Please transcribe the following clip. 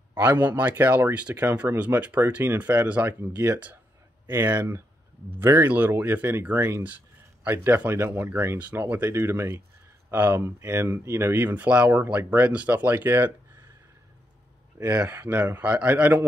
I want my calories to come from as much protein and fat as I can get, and very little, if any, grains. I definitely don't want grains, not what they do to me. And, you know, even flour, like bread and stuff like that. Yeah, no, I don't.